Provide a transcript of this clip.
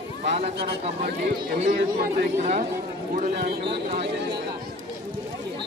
ಬಾಲಕರ ಕಬಡ್ಡಿ MES ಮತ್ತು ಇಕ್ರಾ ಕೂಡಲೇ ಅಂಕಣ.